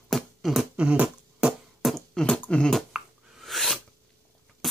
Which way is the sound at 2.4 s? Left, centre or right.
Centre.